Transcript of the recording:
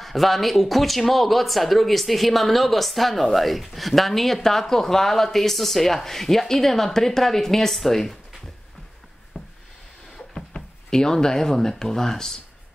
Vam u kući mog oca, drugi stih, ima mnogo stanova. I da nije tako, hvala ti, Isuse, ja idem vam pripraviti mjesto. I onda evo me po vas.